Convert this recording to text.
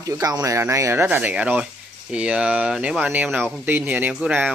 Chữ cong này là nay là rất là rẻ rồi. Thì nếu mà anh em nào không tin thì anh em cứ ra.